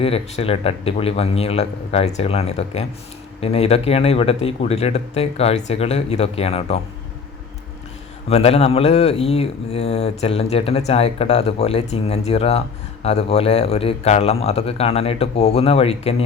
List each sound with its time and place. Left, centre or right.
0.0 s speech: left
8.3 s speech: left